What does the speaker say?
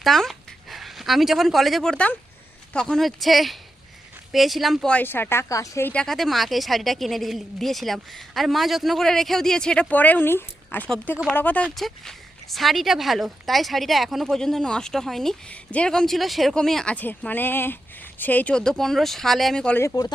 আমি যখন কলেজে পড়তাম তখন হচ্ছে পেয়েছিলাম পয়সা, টাকা, সেই টাকাতে মাকে এই শাড়িটা কিনে দিয়েছিলাম। আর মা যত্ন করে রেখেও দিয়েছে, এটা পরেও নি। আর সবথেকে বড় কথা হচ্ছে শাড়িটা ভালো, তাই শাড়িটা এখনও পর্যন্ত নষ্ট হয়নি, যেরকম ছিল সেরকমই আছে। মানে সেই 14-15 সালে আমি কলেজে পড়তাম।